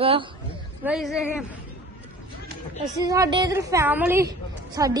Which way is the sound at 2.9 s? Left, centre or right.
Centre.